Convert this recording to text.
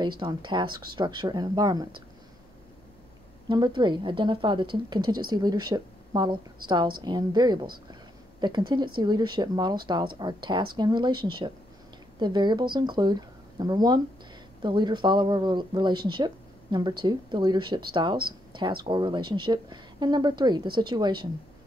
Based on task, structure, and environment. Number 3, identify the contingency leadership model styles and variables. The contingency leadership model styles are task and relationship. The variables include, number 1, the leader-follower relationship. Number 2, the leadership styles, task or relationship. And number 3, the situation.